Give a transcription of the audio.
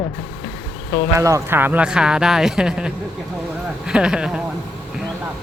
โทรมาหลอกถามราคาได้ นึกจะโทรแล้วนอนนอนหลับ